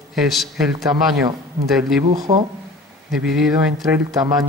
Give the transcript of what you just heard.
Es el tamaño del dibujo dividido entre el tamaño.